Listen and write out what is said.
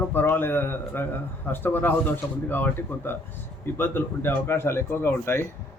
పర్వాలేదు. అష్టమ రాహు దోషం ఉంది కాబట్టి కొంత ఇబ్బందులు ఉండే అవకాశాలు ఎక్కువగా ఉంటాయి.